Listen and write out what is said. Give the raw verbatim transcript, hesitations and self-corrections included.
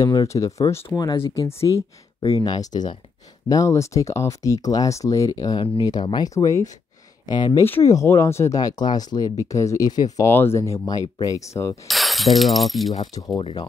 Similar to the first one, as you can see, very nice design. Now let's take off the glass lid underneath our microwave, and make sure you hold on to that glass lid because if it falls then it might break, so better off you have to hold it on.